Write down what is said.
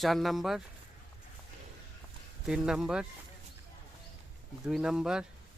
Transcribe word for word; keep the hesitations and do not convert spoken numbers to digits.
চার নাম্বার, তিন নাম্বার, দুই নাম্বার।